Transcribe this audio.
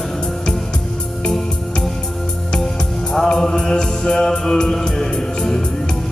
How this ever came to be.